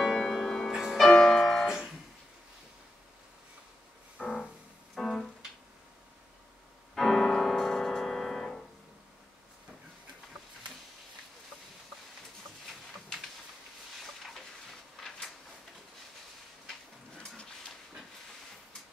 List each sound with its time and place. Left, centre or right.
0.0 s music: centre
1.1 s music: centre
4.2 s music: left
4.9 s keyboard: centre
7.0 s piano: centre
15.0 s a sound: centre